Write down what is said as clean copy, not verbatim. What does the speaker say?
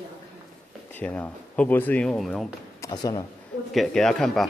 天啊，会不会是因为我们用啊？算了，给他看吧。